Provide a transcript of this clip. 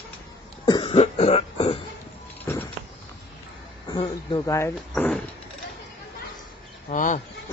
तो गाइस हाँ।